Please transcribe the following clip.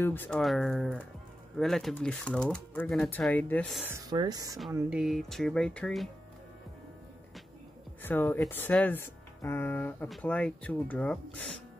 Tubes are relatively slow. We're gonna try this first on the 3x3. So it says apply 2 drops.